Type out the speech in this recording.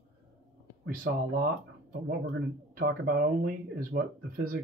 We saw a lot, but what we're going to talk about only is what the